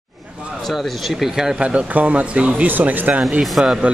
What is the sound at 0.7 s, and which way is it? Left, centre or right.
Speech, centre.